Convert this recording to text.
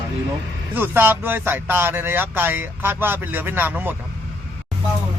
พิสูจน์ทราบด้วยสายตาในระยะไกลคาดว่าเป็นเรือเวียดนามทั้งหมดครับ เป้า